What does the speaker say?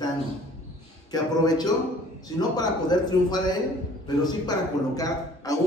Que aprovechó, si no para poder triunfar a él, pero sí para colocar a un